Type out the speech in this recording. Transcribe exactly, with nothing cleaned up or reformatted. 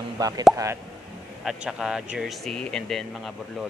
Bucket hat at saka jersey and then mga burloloy.